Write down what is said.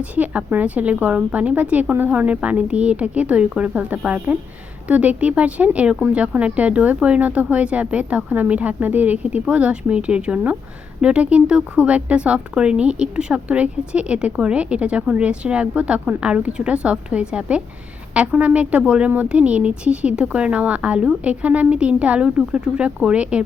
আপনারা চাইলে গরম পানি বা যে কোনো ধরনের পানি দিয়ে এটাকে তৈরি করে ফেলতে পারবেন। তো দেখতেই পাচ্ছেন এরকম যখন একটা ডোয়ে পরিণত হয়ে যাবে তখন আমি ঢাকনা দিয়ে রেখে দিব 10 মিনিটের জন্য। ডোটা কিন্তু খুব একটা সফট করিনি, একটু শক্ত রেখেছি। এতে করে এটা যখন রেস্টে রাখবো তখন আরও কিছুটা সফট হয়ে যাবে। এখন আমি একটা বোলের মধ্যে নিয়ে নিচ্ছি সিদ্ধ করে নেওয়া আলু। এখানে আমি 3টা আলু টুকরো টুকরা করে এর